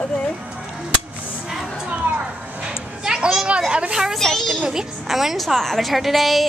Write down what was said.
Okay. Avatar. Oh my god, Avatar was such a good movie. I went and saw Avatar today.